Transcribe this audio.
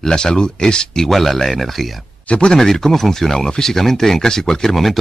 La salud es igual a la energía. Se puede medir cómo funciona uno físicamente en casi cualquier momento.